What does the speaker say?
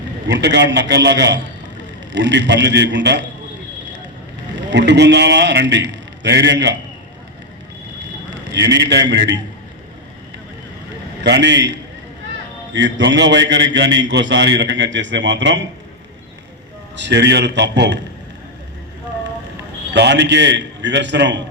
గుంటగాడు నక్కల్లాగా ఉండి పనులు చేయకుండా కొట్టుకుందామా రండి ధైర్యంగా, any time ready. కానీ ఈ దొంగ వైఖరికి కానీ ఇంకోసారి ఈ రకంగా చేస్తే మాత్రం చర్యలు తప్పవు. దానికే నిదర్శనం.